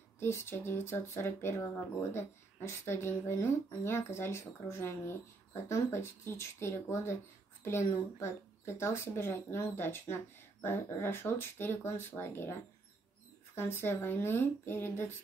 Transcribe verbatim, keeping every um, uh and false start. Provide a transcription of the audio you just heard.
тысяча девятьсот сорок первого года, на шестой день войны, они оказались в окружении. Потом почти четыре года в плену. Пытался бежать, неудачно. Прошел четыре концлагеря. В конце войны, перед